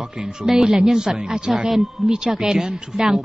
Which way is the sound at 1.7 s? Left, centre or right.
Centre.